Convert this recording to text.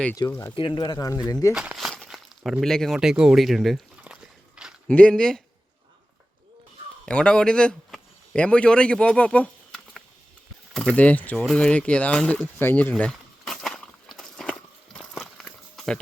കഴിച്ചു. ബാക്കി രണ്ടുപേരെ കാണുന്നില്ല. എന്തിയെ? പറമ്പിലേക്ക് എങ്ങോട്ടേക്കോ ഓടിയിട്ടുണ്ട്. എന്തിയെ എന്തിയെ, എങ്ങോട്ടാ ഓടിയത്? വേഗം പോയി ചോറ് കഴിക്ക്. പോ പോ പോ. അപ്പോഴത്തേ ചോറ് കഴിയൊക്കെ ഏതാണ്ട് കഴിഞ്ഞിട്ടുണ്ടേ.